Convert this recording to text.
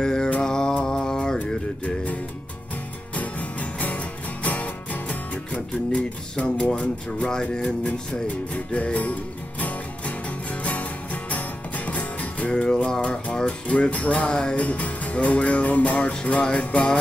Where are you today? Your country needs someone to ride in and save the day. Fill our hearts with pride, we'll march right by.